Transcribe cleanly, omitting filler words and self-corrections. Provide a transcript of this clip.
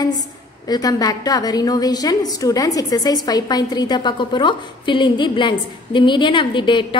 Welcome back to our innovation. Students, exercise 5.3 தான் பார்க்க போகிறோம். Fill in the blanks. The median of the data.